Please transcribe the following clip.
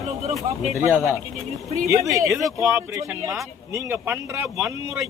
தெரியாதா? எது கோஆபரேஷன்னா நீங்க பண்ற வன்முறை.